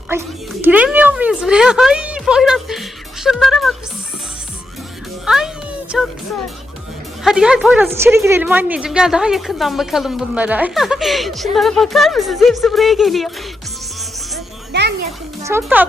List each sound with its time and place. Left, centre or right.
0.1 s a sound: centre
5.2 s music: centre
7.3 s a woman's voice: centre
14.7 s music: right
15.4 s speech: centre